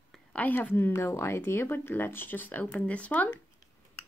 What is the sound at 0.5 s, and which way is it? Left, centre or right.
Speech, left.